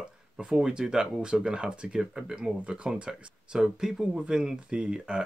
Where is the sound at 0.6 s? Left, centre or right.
Centre.